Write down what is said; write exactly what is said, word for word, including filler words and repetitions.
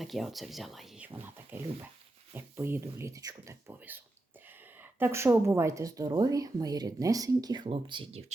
Так я оце взяла їй, вона таке любить. Як поїду в літочку, так повезу. Так що бувайте здорові, мої ріднесенькі хлопці і дівчата.